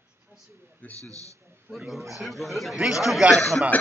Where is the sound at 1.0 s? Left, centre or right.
Right.